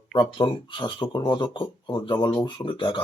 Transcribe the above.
প্রাক্তন স্বাস্থ্য কর্মাধ্যক্ষ আমার জামালবাবুর সঙ্গে দেখা।